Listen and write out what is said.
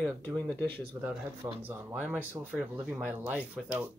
Of doing the dishes without headphones on? Why am I so afraid of living my life without